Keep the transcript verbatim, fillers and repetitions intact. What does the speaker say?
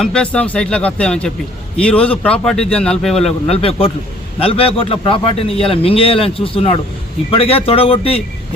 చంపేస్తాం సైట్లకు వస్తామని చెప్పి ఈ రోజు ప్రాపర్టీ నలభై వేల నలభై కోట్లు నలభై కోట్ల ప్రాపర్టీని ఇవాళ మింగేయాలని చూస్తున్నాడు. ఇప్పటికే తొడగొట్టి.